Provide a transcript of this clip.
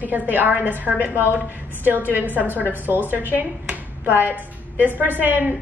Because they are in this hermit mode, still doing some sort of soul searching. But this person